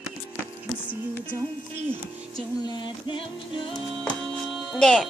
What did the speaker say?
네.